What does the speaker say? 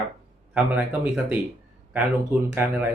ทำอะไรก็มีสติ การลงทุนการอะไร